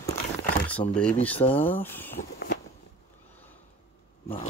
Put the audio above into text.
Like some baby stuff. Not